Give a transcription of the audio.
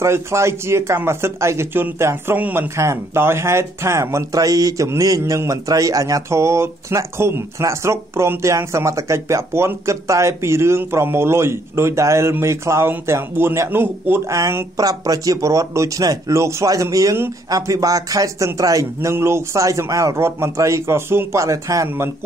ត្រូវក្លាយជាកម្មសិទ្ធិឯកជនទាំងស្រុងមិនខាន ដោយហេតុថាមន្ត្រីជំនាញនិងមន្ត្រីអាជ្ញាធរថ្នាក់ឃុំថ្នាក់ស្រុកព្រមទាំងសមត្ថកិច្ចពាក់ព័ន្ធគិតតែពីរឿងប្រមូលលុយ ដោយដែលមេខ្លោងទាំង4នាក់នោះអួតអាងប្រាប់ប្រជាពលរដ្ឋដូច្នេះ។ លោកស្វាយសំអៀងអភិបាលខេត្តស្ទឹងត្រែង និងលោកសាយសំអាល់រដ្ឋមន្ត្រីក្រសួងបរិស្ថានមិនគ